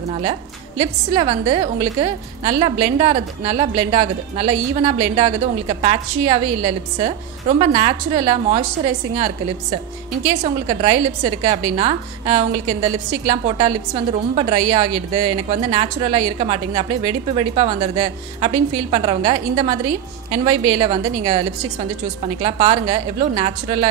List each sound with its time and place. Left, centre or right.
0.1 s a woman's voice: right